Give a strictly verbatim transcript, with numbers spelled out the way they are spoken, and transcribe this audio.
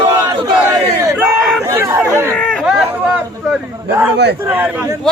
Ram.